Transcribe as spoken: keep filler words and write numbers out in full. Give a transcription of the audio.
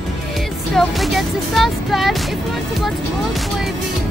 Don't forget to subscribe if you want to watch more koi.